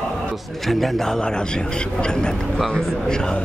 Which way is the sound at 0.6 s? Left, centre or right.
Centre.